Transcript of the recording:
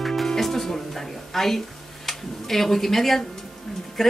Esto es voluntario. Hay Wikimedia, creo.